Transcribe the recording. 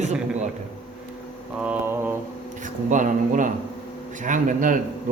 어디서 본 것 같아요? 어, 공부 안 하는구나. 그냥 맨날.